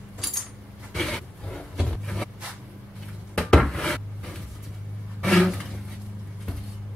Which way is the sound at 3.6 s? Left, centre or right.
Centre.